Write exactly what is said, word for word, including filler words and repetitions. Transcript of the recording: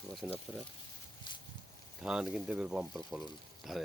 পাচ্ছেন আপনারা, ধান কিন্তু এবার বাম্পার ফলন ধানের।